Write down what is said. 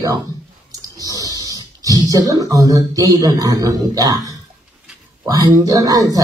기적은 어느 때 일어나는가? 완전한.